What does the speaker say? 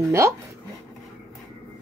Milk.